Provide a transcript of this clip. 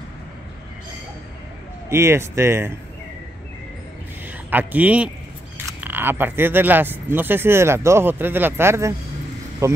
Y aquí, a partir de las, no sé si de las 2 o 3 de la tarde,